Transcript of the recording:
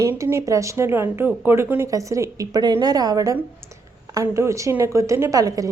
ఏంటి నీ ప్రశ్నలు అంటూ కొడుకుని కసిరి ఇప్పుడైనా రావడం అంటూ చిన్న కూతుర్ని పలకరించాడు.